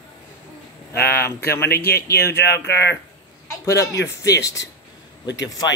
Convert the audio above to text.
I'm coming to get you, Joker. Put up your fist. We can fight.